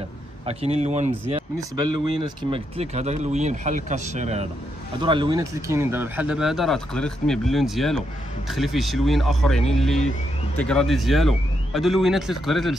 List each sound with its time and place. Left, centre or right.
0.5 s speech: centre
2.2 s speech: centre